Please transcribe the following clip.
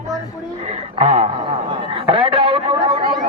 हा, right out.